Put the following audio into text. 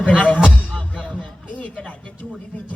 เป็นไรฮะ โอเคโอเค นี่กระดาษเช็ดชู่ที่พี่